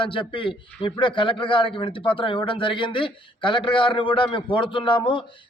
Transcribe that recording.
అని చెప్పి ఇప్పుడే కలెక్టర్ గారికి వినతి పత్రం ఇవ్వడం జరిగింది. కలెక్టర్ గారిని కూడా మేము కోరుతున్నాము.